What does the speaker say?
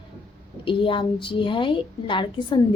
ही आमची आहे लाडकी संध्या.